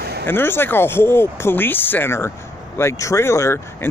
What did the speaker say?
And there's like a whole police center, like trailer and